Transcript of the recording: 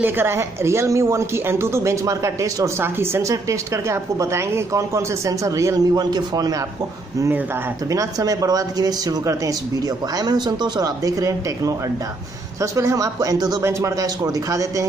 लेकर आए हैं Realme 1 की AnTuTu benchmark का टेस्ट और साथ ही सेंसर टेस्ट करके आपको बताएंगे कौन कौन से सेंसर Realme 1 के फ़ोन में आपको मिलता है। तो बिना समय बर्बाद किए शुरू करते हैं इस वीडियो को। हाय, मैं हूं संतोष और आप देख रहे हैं टेक्नो अड्डा। सबसे पहले हम आपको AnTuTu benchmark का स्कोर दिखा देते हैं।